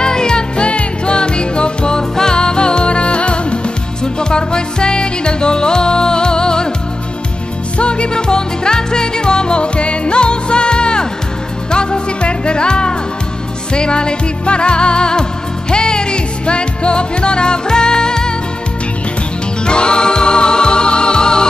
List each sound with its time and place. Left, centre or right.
0.0 s music: left
7.7 s music: left
19.6 s music: left